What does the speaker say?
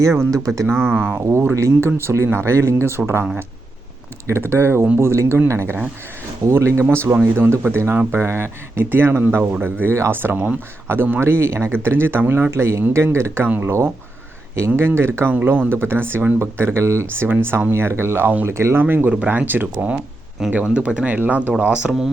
வந்து பார்த்திங்கன்னா ஒவ்வொரு லிங்கம்னு சொல்லி நிறைய லிங்கம் சொல்கிறாங்க. கிட்டத்தட்ட 9 லிங்கம்னு நினைக்கிறேன். ஒவ்வொரு லிங்கமாக சொல்லுவாங்க. இது வந்து பார்த்திங்கன்னா இப்போ நித்யானந்தாவோடது ஆசிரமம். அது மாதிரி எனக்கு தெரிஞ்சு தமிழ்நாட்டில் எங்கெங்கே இருக்காங்களோ வந்து பார்த்திங்கன்னா சிவன் பக்தர்கள், சிவன் சாமியார்கள், அவங்களுக்கு எல்லாமே இங்கே ஒரு பிரான்ச் இருக்கும். இங்கே வந்து பார்த்திங்கன்னா எல்லாத்தோட ஆசிரமமும்.